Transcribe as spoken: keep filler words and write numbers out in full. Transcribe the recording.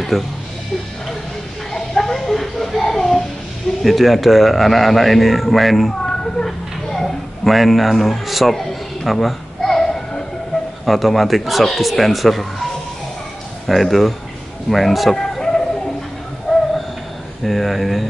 Itu. Jadi ada anak-anak ini main main anu soap apa? Automatic soap dispenser. Nah, itu main soap. Ya, ini.